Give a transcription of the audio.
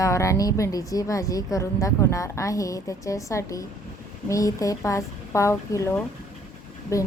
गावरानी भेंडीची भाजी करून दाखवणार आहे. त्याच्यासाठी मी इथे पाव किलो.